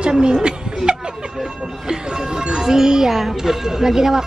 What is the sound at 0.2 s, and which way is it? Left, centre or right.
Speech, right.